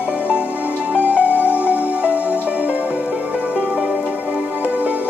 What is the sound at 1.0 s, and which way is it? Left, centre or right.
Music, right.